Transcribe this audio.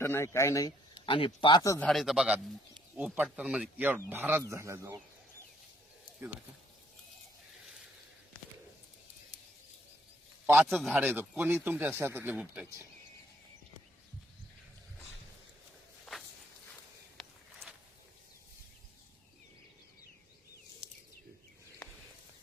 नाही, काय नाही. आणि पाचच झाडे तर बघा, उपटतात म्हणजे एवढं भारत झाला जवळ. ते दाखवा. पाचच झाड आहेत, कोणी तुमच्या शेतातले उपटायचे.